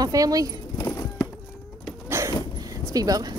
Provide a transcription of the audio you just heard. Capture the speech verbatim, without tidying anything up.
My family. Speed bump.